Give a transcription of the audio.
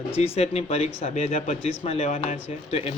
જીસેટની પરીક્ષા 2025માં લેવાના છે, તો.